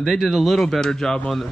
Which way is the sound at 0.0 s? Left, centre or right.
Centre.